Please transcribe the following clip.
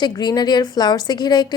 Greenery আর ফ্লাওয়ার্সে ঘেরা একটি।